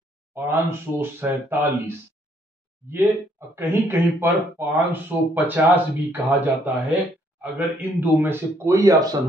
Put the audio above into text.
547। ये कहीं कहीं पर 550 भी कहा जाता है। अगर इन दो में से कोई ऑप्शन।